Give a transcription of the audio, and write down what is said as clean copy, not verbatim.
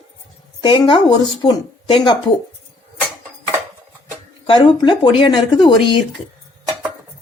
தேங்காய் 1 ஸ்பூன் தேங்காய் பூ, கருவேப்பிலை பொடியாக நறுக்குது ஒரு ஈர்க்கு.